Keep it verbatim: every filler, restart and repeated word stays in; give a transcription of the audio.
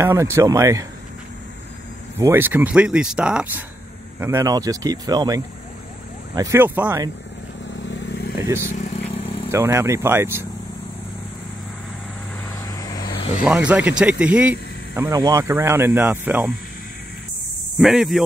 Until my voice completely stops, and then I'll just keep filming. I feel fine. I just don't have any pipes. As long as I can take the heat, I'm gonna walk around and uh, film. Many of the